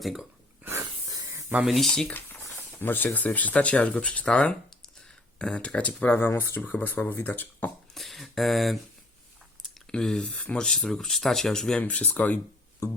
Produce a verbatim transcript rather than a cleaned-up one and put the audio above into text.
Niego. Mamy liścik. Możecie go sobie przeczytać, ja już go przeczytałem. E, czekajcie, poprawiam ostro, żeby chyba słabo widać. O. E, y, możecie sobie go przeczytać, ja już wiem wszystko i.